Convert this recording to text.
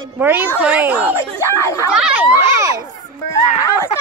What are you playing? Die, yes.